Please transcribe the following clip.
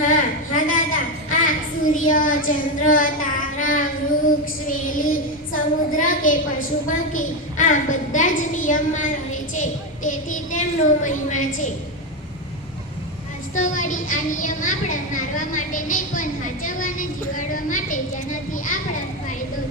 હા દાદા, આ સૂર્ય, ચંદ્ર, તારા, વૃક્ષ, વેલી, સમુદ્ર કે પશુ પંખી, આ બધા જ નિયમમાં રહે છે, તેથી તેમનો મહિમા છે. હાશ તો વળી આ નિયમ આપણા મારવા માટે નહીં, પણ સાચવવા અને જીવાડવા માટે, જેનાથી આપણા ફાયદો.